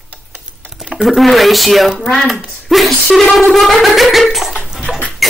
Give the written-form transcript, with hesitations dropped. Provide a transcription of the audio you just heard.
Ratio. Rant. Ratio word.